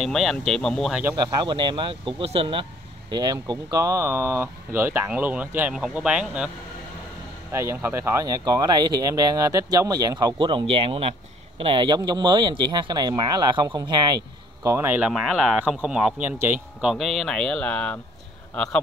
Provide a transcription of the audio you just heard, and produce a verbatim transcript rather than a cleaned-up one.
Mấy anh chị mà mua hạt giống cà pháo bên em á cũng có xin á, thì em cũng có gửi tặng luôn đó, chứ em không có bán nữa. Đây vạn thọ tay thỏ nha. Còn ở đây thì em đang test giống mà vạn thọ của rồng vàng luôn nè. Cái này là giống giống mới nha anh chị ha. Cái này mã là không không hai, còn cái này là mã là không không một nha anh chị. Còn cái này là không.